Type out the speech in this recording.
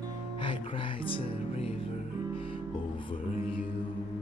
I cried a river over you.